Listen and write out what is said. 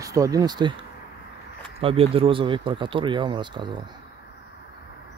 111 Победы Розовой, про который я вам рассказывал.